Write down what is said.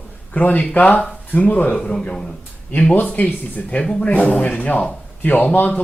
그러니까 드물어요, 그런 경우는. In most cases, 대부분의 경우에는요. The amount.